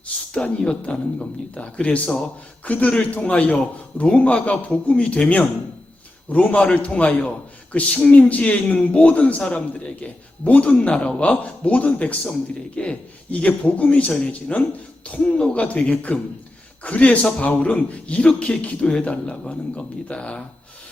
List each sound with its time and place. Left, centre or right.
0.6 s a man's voice: left
13.5 s a man's voice: left